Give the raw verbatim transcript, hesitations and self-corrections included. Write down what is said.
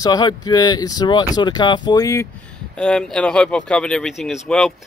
So I hope uh, it's the right sort of car for you, um, and I hope I've covered everything as well.